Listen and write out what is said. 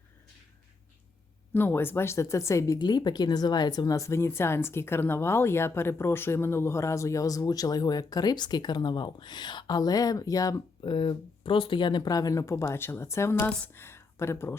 Ну ось, бачите, це цей Big Leap, який називається у нас Венеціанський карнавал. Я перепрошую, минулого разу я озвучила його як Карибський карнавал, але я просто неправильно побачила. Це в нас, перепрошую.